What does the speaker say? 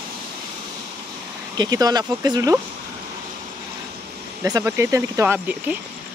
Okay, kita orang nak fokus dulu. Dah sampai kereta, nanti kita orang update, okay?